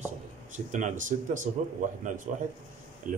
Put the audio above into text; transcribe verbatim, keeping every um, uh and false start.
صفر، ستة ناقص ستة صفر، واحد ناقص واحد. اللي.